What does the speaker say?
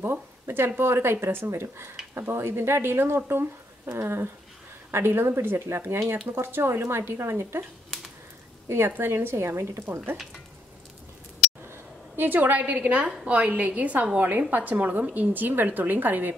ചിലപ്പോൾ ഒരു കൈപ്രസം വരും. അപ്പോൾ ഇതിന്റെ അടിയിലൊന്നും ഒട്ടും അടിയിലൊന്നും പിടിച്ചിട്ടില്ല. അപ്പോൾ ഞാൻ ഇതിനകത്ത് കുറച്ച് ഓയിൽ മാറ്റി കളഞ്ഞിട്ട് ഇതിനകത്ത് തന്നെയാണ് ചെയ്യാൻ വേണ്ടിയിട്ട് പോകുന്നത്. ഇനി ചൂടായിട്ടിരിക്കുന്ന ഓയിലിലേക്ക് സവോളയും പച്ചമുളകും ഇഞ്ചിയും വെളുത്തുള്ളിയും കറിവേപ്പിലയും.